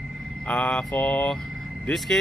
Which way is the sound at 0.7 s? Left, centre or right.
Centre.